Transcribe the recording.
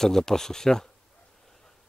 Тогда пасуся.